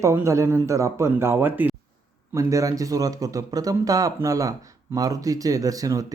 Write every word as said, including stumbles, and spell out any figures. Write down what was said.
पाहून झाल्यानंतर आपण गावातील मंदिरांची सुरुवात करतो. प्रथमतः आपणाला मारुतीचे दर्शन होते.